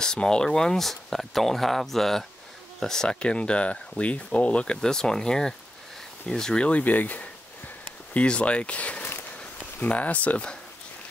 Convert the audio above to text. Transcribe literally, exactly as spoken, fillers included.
Smaller ones that don't have the, the second uh, leaf. Oh, look at this one here. He's really big. He's like massive.